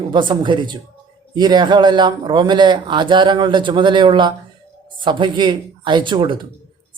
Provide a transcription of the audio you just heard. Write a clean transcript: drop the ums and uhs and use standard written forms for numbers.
ഉപസംഹരിച്ചു. ഈ രേഖകളെല്ലാം റോമിലെ ആചാരങ്ങളുടെ ചുമതലയുള്ള സഭയ്ക്ക് അയച്ചു കൊടുത്തു.